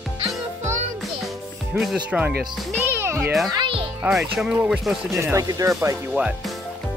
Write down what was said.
I'm the strongest. Who's the strongest? Me. Yeah? I am. All right, show me what we're supposed to do now. Just like your dirt bike, you what?